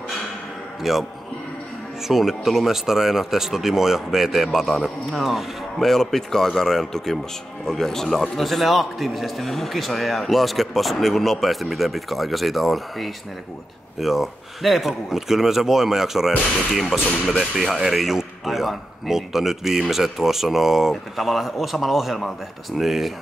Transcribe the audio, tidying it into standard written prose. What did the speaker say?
Ja suunnittelumestareina Testo Timo ja VT Batanen. No. Me ei ole pitkä aikaa reenattu kimpassa. Oikein sillä aktiivisesti. No sille aktiivisesti, nyt mun kisojen jälkeen. Laskepas niinku nopeasti, miten pitkä aika siitä on. 5, 4 kuukautta. Joo. 4,5 kuukautta. Mut kyllä me se voimajakso reenattiin kimpassa, mutta me tehtiin ihan eri juttuja. Aivan, niin, mutta nyt viimeiset voisi sanoa. Että tavallaan samalla ohjelmalla tehtäisiin. Niin.